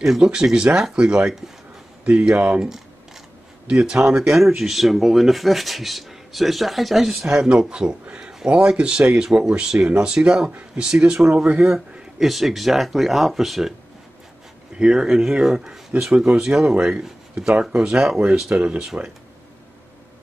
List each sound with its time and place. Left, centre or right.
0.0 s speech: centre
3.6 s speech: centre
7.4 s speech: centre
14.8 s speech: centre